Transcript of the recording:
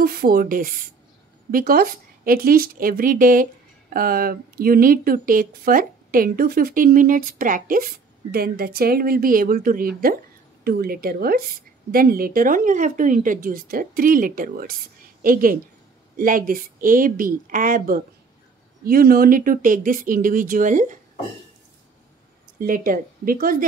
4 days, because at least every day you need to take for 10 to 15 minutes practice. Then the child will be able to read the 2 letter words. Then later on you have to introduce the 3 letter words. Again, like this, A, B, Ab. You no need to take this individual letter because they